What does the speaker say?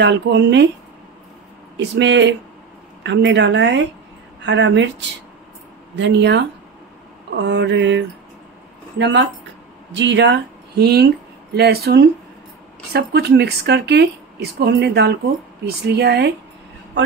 दाल को हमने इसमें डाला है हरा मिर्च, धनिया और नमक, जीरा, हींग, लहसुन, सब कुछ मिक्स करके इसको हमने दाल को पीस लिया है। और।